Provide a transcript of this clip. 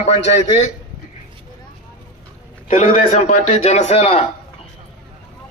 Panchayat Telugu Desam party Janasena.